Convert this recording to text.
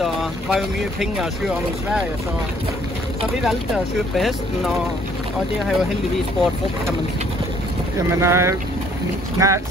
Og var jo mye penger å sjø om i Sverige, så vi valgte å kjøpe hesten, og det har jo heldigvis båret frukt, kan man si. Jag menar, när